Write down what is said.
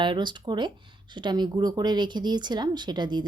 Roast করে সেটা আমি গুঁড়ো করে রেখে দিয়েছিলাম, সেটা দিয়ে।